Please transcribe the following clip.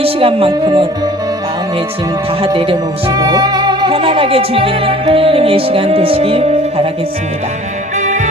이 시간만큼은 마음의 짐 다 내려놓으시고 편안하게 즐기는 힐링의 시간 되시기 바라겠습니다.